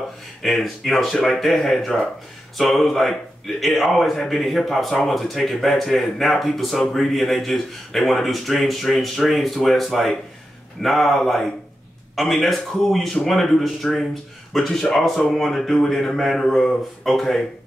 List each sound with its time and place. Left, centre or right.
0.4 s speech: centre